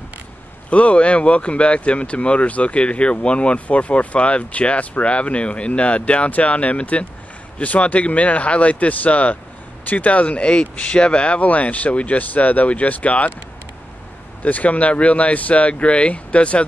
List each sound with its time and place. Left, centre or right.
0.7 s speech: left
14.4 s speech: left